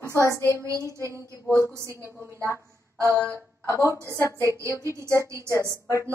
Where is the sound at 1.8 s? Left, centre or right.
Left.